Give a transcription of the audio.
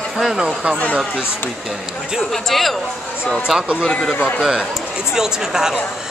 Panel coming up this weekend. We do. We do. So talk a little bit about that. It's the ultimate battle.